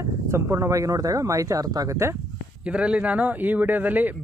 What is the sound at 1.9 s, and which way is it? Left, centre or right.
Speech, right.